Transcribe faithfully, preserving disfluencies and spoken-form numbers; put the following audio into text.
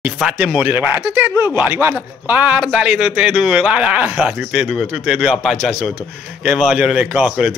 Mi fate morire, guarda, tutte e due uguali, guarda, guardali tutte e due, guarda, tutte e due, tutte e due a pancia sotto, che vogliono le coccole.